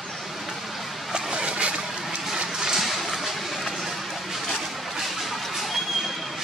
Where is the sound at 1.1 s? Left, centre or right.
Right.